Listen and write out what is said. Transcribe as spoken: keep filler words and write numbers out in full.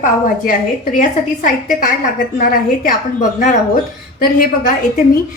पावभाजी आहे. तर यासाठी साहित्य काय लागणार आहे ते आपण बघणार आहोत. तर हे बघा, येथे मी.